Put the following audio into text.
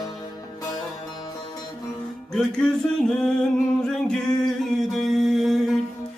Gökyüzünün rengi değil.